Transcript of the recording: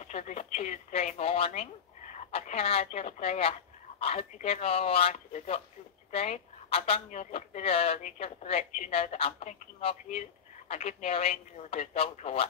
For this Tuesday morning. Can I just say I hope you get all right at the doctor's today. I've rung you a little bit early just to let you know that I'm thinking of you, and give me a ring with the result or